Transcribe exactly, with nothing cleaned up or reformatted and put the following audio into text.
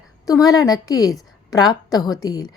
तुम्हाला नक्कीच प्राप्त होतील.